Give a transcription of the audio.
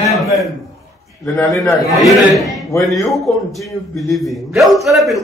Le na le nna? Amen. When you continue believing, Ge o tswela pele.